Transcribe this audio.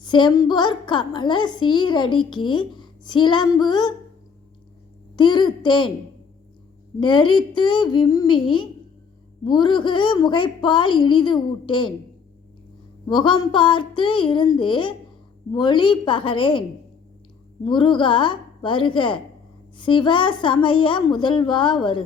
செம்பொற் கமலச் சீறடிக்குச் சிலம்பு திருத்தேன் நெறித்து விம்மி முருகு முகைப்பால் இனிது ஊட்டேன். முகம்பார்த்து இருந்து மொழி பகரேன் முருகா வருக சிவ சமய முதல்வா வருக.